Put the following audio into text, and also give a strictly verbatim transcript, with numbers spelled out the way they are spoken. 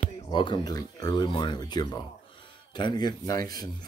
Welcome to Early Morning with Jimbo. Time to get nice and